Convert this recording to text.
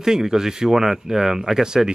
Thing, because if you want to, like I said,